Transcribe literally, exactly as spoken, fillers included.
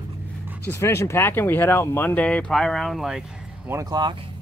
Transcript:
Just finishing packing. We head out Monday, probably around like one o'clock.